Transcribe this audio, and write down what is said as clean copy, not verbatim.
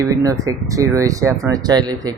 বিভিন্ন ফ্যাক্টরি রয়েছে, আপনারা চাইলে।